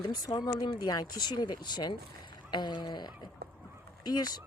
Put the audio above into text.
Sormalıyım diyen kişiler için bir